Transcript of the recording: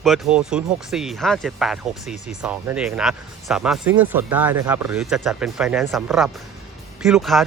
เบอร์โทร 0645786442 นั่นเองนะ สามารถซื้อเงินสดได้นะครับ หรือจะจัดเป็นไฟแนนซ์สำหรับ พี่ลูกค้า